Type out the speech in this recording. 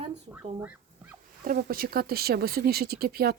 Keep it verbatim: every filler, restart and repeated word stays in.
Сенсу в тому. Треба почекати ще, бо сьогодні ще тільки п'яте.